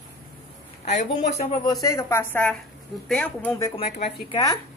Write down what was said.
Aí eu vou mostrando pra vocês ao passar do tempo, vamos ver como é que vai ficar.